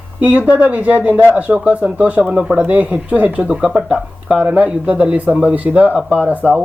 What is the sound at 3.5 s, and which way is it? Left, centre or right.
Speech, centre.